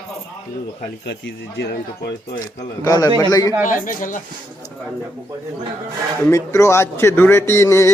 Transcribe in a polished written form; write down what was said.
ખાલી કચી જીરણ તો પડે તો એ કલર. કલર બદલાઈ ગયો. તો મિત્રો, આજ છે ધૂળેટી ને.